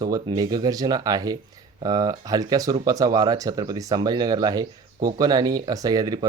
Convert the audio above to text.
सोबत मेघगर्जना आहे. हलक्या स्वरूपाचा वारा छत्रपती संभाजीनगरला आहे. कोकण आणि सह्याद्री.